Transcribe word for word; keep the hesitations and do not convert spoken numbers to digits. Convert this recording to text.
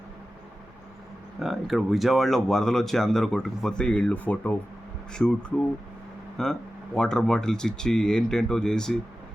ఇక్కడ విజయవాడలో వరదలు వచ్చి అందరూ కొట్టుకుపోతే వీళ్ళు ఫోటో షూట్లు, వాటర్ బాటిల్స్ ఇచ్చి ఏంటేంటో చేసి.